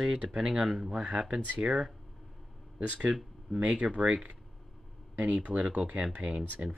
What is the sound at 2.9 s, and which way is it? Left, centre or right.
Speech, right.